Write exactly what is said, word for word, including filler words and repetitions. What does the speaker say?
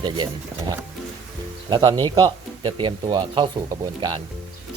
จะเย็นนะฮะ แล้วตอนนี้ก็จะเตรียมตัวเข้าสู่กระบวนการ